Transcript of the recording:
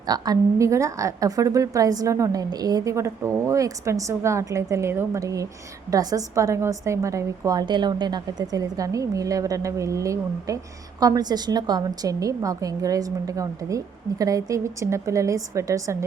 అన్నీ కూడా అఫోర్డబుల్ ప్రైస్లోనే ఉన్నాయండి. ఏది కూడా టూ ఎక్స్పెన్సివ్గా అట్లయితే లేదు. మరి డ్రెస్సెస్ పరంగా వస్తాయి, మరి అవి క్వాలిటీ ఎలా ఉంటాయి నాకైతే తెలియదు. కానీ మీలో ఎవరైనా వెళ్ళి ఉంటే కామెంట్ సెక్షన్లో కామెంట్ చేయండి, మాకు ఎంకరేజ్మెంట్గా ఉంటుంది. ఇక్కడైతే ఇవి చిన్నపిల్లల స్వెటర్స్ అండి.